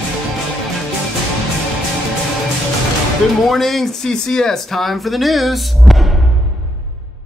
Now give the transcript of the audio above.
Good morning, CCS. Time for the news.